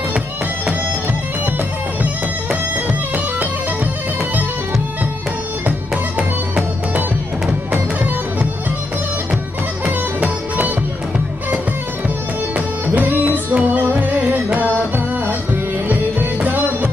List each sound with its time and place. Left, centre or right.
5.7 s music: right
9.8 s music: right
12.8 s music: right
15.9 s music: right